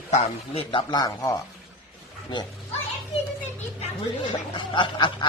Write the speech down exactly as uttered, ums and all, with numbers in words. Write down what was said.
ตามเลขดับล่างพ่อ นี่ โอ้ย FC ไม่เป็นติดตาม